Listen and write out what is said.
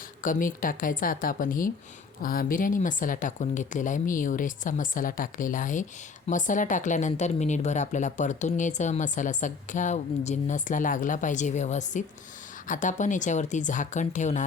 कमी टाकायचा. आता आपण ही बिर्याणी मसाला टाकून घेतलेला आहे. मी एव्हरेस्टचा मसाला टाकलेला आहे. मसाला टाकल्यानंतर मिनिटभर आपल्याला परतून घ्यायचं. मसाला सगळ्या जिन्नसला लागला पाहिजे व्यवस्थित. आता आपण याच्यावरती झाकण ठेवणार.